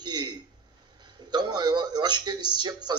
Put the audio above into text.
Que... Então, eu acho que eles tinham que fazer.